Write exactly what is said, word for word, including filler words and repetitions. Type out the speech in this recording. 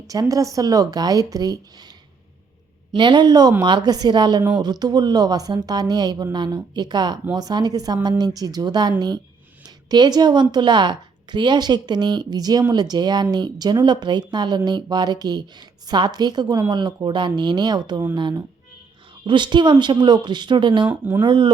ఛందస్సుల్లో గాయత్రి, నెలల్లో మార్గశిరాలను, ఋతువుల్లో వసంతాన్ని అయి ఉన్నాను. ఇక మోసానికి సంబంధించి జూదాన్ని, తేజవంతుల క్రియాశక్తిని, విజయముల జయాన్ని, జనుల ప్రయత్నాలని, వారికి సాత్విక గుణములను కూడా నేనే అవుతూ ఉన్నాను. వృష్టి వంశంలో కృష్ణుడును, మునుల్లో.